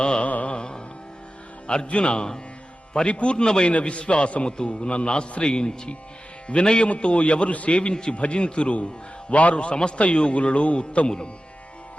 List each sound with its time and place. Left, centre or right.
0.0 s music: left
1.6 s a man's voice: left
3.8 s a man's voice: left
9.3 s a man's voice: left